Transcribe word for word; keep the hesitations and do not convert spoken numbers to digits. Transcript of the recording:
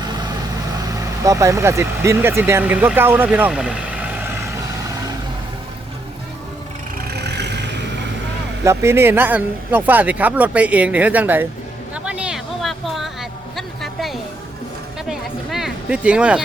ต่อไปมันก็สิดินก็สิแน่นขึ้นก็เก่าเนาะพี่น้องบัดนี้ แล้วปีนี้นะอันน้องฟ้าสิขับรถไปเองนี่เฮ็ดจังได ก็บ่แน่เพราะว่าพออาจท่านขับได้ ขับได้อาจสิมา ที่จริงมันก็